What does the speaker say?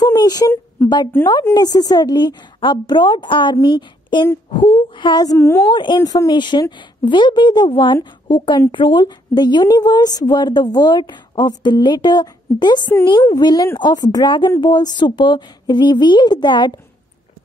Information, but not necessarily a broad army in who has more information will be the one who control the universe were the word of the letter. This new villain of Dragon Ball Super revealed that.